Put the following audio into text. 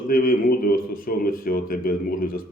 І мудрого стосовно цього тебе можу.